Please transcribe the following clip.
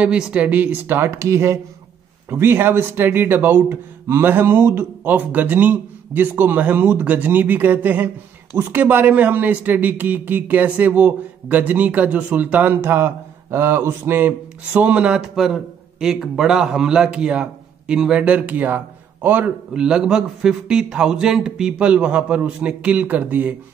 भी study start की है। We have studied about Mahmud of Ghazni, जिसको महमूद गजनी भी कहते हैं। उसके बारे में हमने स्टडी की कि कैसे वो गजनी का जो सुल्तान था उसने सोमनाथ पर एक बड़ा हमला किया, इन्वेडर किया और लगभग 50,000 पीपल वहां पर उसने किल कर दिए।